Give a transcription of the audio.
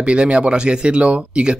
epidemia, por así decirlo, y que es